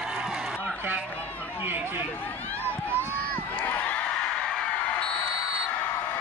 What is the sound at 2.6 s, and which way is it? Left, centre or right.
Run, right.